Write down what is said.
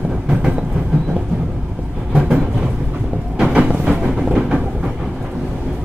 (no speech)